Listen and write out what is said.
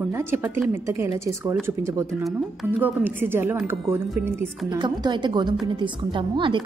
చపాతీలు మెత్తగా ఎలా చేసుకోవాలో చూపించబోతున్నాను. ముందుగా ఒక మిక్సీ జార్లో 1 కప్ గోధుమ పిండిని తీసుకున్నాను. కప్పుతో అయితే గోధుమ పిండి తీసుకుంటాము. అదే.